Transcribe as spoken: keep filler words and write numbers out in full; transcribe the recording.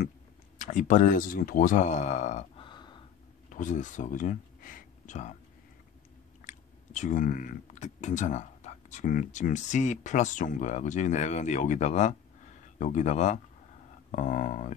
이빨에 대해서 지금 도사 도사됐어, 그지? 자, 지금 괜찮아. 지금 지금 C 플러스 정도야, 그지? 근데 내가 근데 여기다가 여기다가 어.